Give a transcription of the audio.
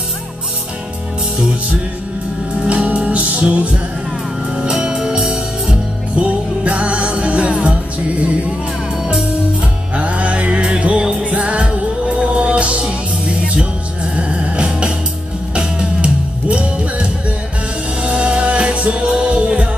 独自守在空荡的房间，爱与痛在我心里纠缠。我们的爱走到。